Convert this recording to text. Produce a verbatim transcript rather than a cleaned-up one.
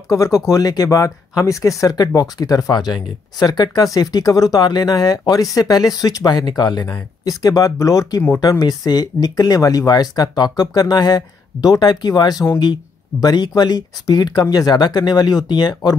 Cover को खोलने के बाद हम इसके सर्किट बॉक्स की तरफ आ जाएंगे। सर्किट का सेफ्टी कवर उतार लेना है और इससे पहले स्विच बाहर निकाल लेना है। इसके बाद ब्लोअर की मोटर में से निकलने वाली वायर्स का ताक़ुब करना है। दो टाइप की वायर्स होंगी, बारीक वाली स्पीड कम या ज़्यादा करने वाली होती हैं और।